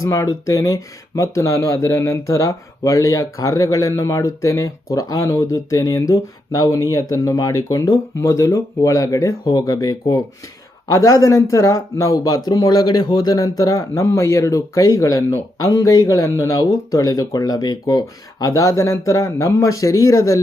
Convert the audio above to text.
ಮಾಡುತ್ತೇನೆ ಮತ್ತು ನಾನು ಅದರ ನಂತರ ಒಳ್ಳೆಯ ಕಾರ್ಯಗಳನ್ನು ಮಾಡುತ್ತೇನೆ, ಕುರ್ಆನ್ ಓದುತ್ತೇನೆ ಎಂದು ನಾವು ನಿಯತನ್ನು ಮಾಡಿಕೊಂಡು ಮೊದಲು ಒಳಗಡೆ ಹೋಗಬೇಕು. ಅದಾದ ನಂತರ ನಾವು ಬಾತ್ರೂಮ್ ಒಳಗಡೆ ಹೋದ ನಂತರ ನಮ್ಮ ಎರಡು ಕೈಗಳನ್ನು, ಅಂಗೈಗಳನ್ನು ನಾವು ತೊಳೆದುಕೊಳ್ಳಬೇಕು. ಅದಾದ ನಂತರ ನಮ್ಮ ಶರೀರದಲ್ಲಿ.